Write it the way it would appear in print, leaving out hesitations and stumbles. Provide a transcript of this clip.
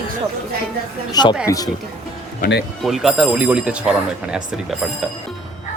সব কিছু মানে কলকাতার অলিগলিতে ছড়ানো এখানে অ্যাস্থেটিক ব্যাপারটা।